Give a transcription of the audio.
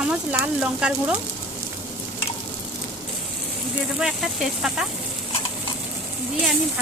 চামচ লাল লঙ্কার গুঁড়ো দিয়ে দেবো, একটা তেজপাতা দিয়ে আমি।